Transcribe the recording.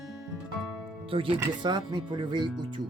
То є десантний польовий утюг.